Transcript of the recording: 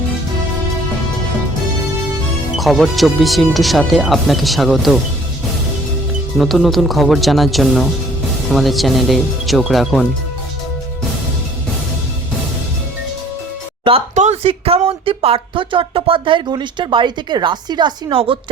খবর 24 ইন্টুর সাথে আপনাকে স্বাগত। নতুন নতুন খবর জানার জন্য আমাদের চ্যানেলে চোখ রাখুন। প্রাক্তন শিক্ষামন্ত্রী পার্থ চট্টোপাধ্যায়ের ঘনিষ্ঠের বাড়ি থেকে রাশি রাশি নগদ।